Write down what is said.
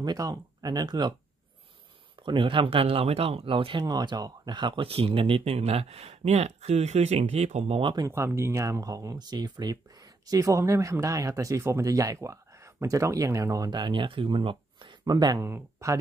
ไม่ต้อง อันนั้นคือแบบ คนอื่นเขาทำกันเราไม่ต้องเราแค่งอจอนะครับ ก็ขิงกันนิดนึงนะ เนี่ยคือสิ่งที่ผมมองว่าเป็นความดีงามของ Z Flip Z Fold ทำได้ไม่ทำได้ครับ แต่ Z Fold มันจะใหญ่กว่า มันจะต้องเอียงแนวนอน แต่อันนี้คือมันแบบมันแบ่งพา